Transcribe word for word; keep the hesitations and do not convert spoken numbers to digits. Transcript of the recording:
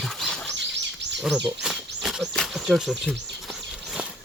얼어도 어쩔 수 없이.